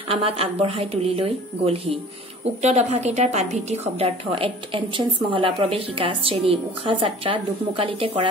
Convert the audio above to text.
আমাক আগবঢ়াই তুলি লৈ গ'লহি। উক্ত দফাকেইটাৰ পাঠভিত্তিক শব্দাৰ্থ: এণ্ট্ৰেন্স মহলা, প্ৰৱেশিকা, শ্ৰেণী, উষা যাত্ৰা, দোকমোকালিতে কৰা।